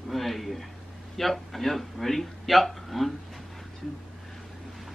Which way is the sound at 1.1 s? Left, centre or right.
Centre.